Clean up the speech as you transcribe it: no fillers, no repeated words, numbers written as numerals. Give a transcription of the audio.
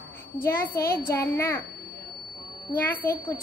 ज से झरना, ञ से कुछ।